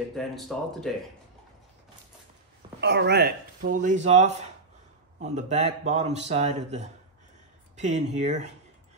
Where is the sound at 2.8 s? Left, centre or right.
Right.